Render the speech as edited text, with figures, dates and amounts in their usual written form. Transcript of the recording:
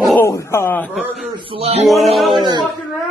Hold on. Burger slash. Bro.